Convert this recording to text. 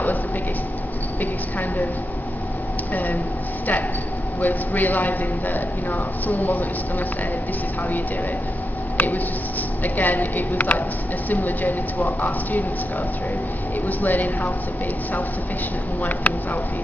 Was the biggest kind of step, was realising that, you know, someone wasn't just going to say, this is how you do it. It was just, again, it was like a similar journey to what our students go through. It was learning how to be self-sufficient and work things out for